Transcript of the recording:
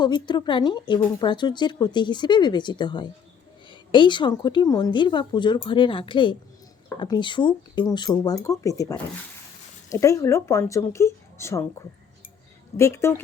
পবিত্র প্রাণী এবং প্রাচুর্যের প্রতীক হিসেবে বিবেচিত হয়। এই শঙ্খটি মন্দির বা পুজোর ঘরে রাখলে আপনি সুখ এবং সৌভাগ্য পেতে পারেন। এটাই হলো পঞ্চমুখী শঙ্খ। দেখতেও।